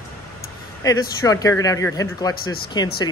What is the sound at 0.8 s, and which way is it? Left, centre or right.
Speech, centre.